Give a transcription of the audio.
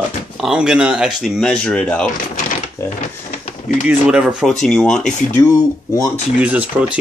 I'm gonna actually measure it out. Okay. You could use whatever protein you want. If you do want to use this protein,